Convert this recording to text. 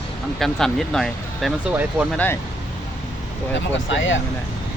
มันกันสั่นนิดหน่อย แต่มันสู้ iPhone ไม่ได้สู้ แต่มันก็ iPhone ใสอะ ไม่ได้